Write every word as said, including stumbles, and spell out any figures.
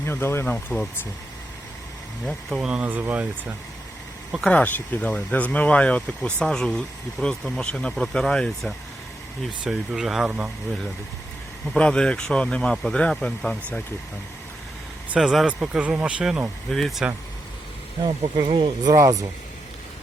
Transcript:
Дали нам хлопці. Як то воно називається? Покращики дали, де змиває отаку сажу, і просто машина протирається, і все, і дуже гарно виглядить. Ну, правда, якщо нема подряпин там всяких там. Все, зараз покажу машину. Дивіться, я вам покажу зразу.